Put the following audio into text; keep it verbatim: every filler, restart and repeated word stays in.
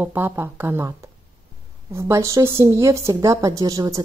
Папа Канат. В большой семье всегда поддерживается.